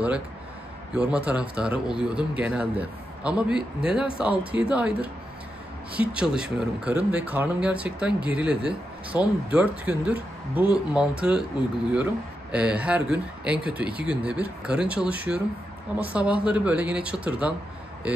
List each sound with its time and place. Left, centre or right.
0.9 s speech: centre
5.9 s speech: centre